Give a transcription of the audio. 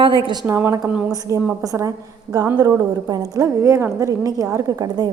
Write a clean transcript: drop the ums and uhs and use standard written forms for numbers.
ராதே கிருஷ்ணா. வணக்கம். உங்கள் சிஎம் பேசுகிறேன். காந்தரோடு ஒரு பயணத்தில் விவேகானந்தர் இன்றைக்கி யாருக்கு கடிதம்?